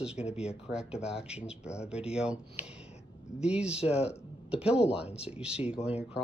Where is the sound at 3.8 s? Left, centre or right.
Left.